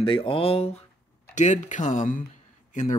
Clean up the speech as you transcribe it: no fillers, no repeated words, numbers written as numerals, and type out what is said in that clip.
They all did come in their